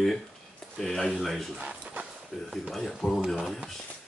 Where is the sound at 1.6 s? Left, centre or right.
Right.